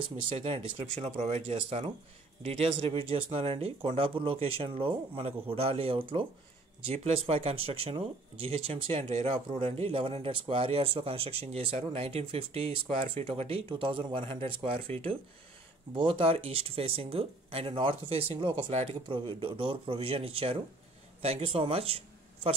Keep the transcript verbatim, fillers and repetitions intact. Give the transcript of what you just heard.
Miss అయితే నేను డిస్క్రిప్షన్లో ప్రొవైడ్ చేస్తాను. డీటెయిల్స్ రిపీట్ చేస్తున్నానండి. కొండాపూర్ లొకేషన్లో మనకు హుడా లేఅవుట్లో G plus five construction, G H M C and RERA approved అండి. Eleven hundred square యార్డ్స్లో construction చేశారు. Nineteen fifty square feet ఒకటి, two thousand one hundred square feet, both are east facing and north ఫేసింగ్లో ఒక ఫ్లాట్కి ప్రొవి door provision ఇచ్చారు. Thank you so much. For.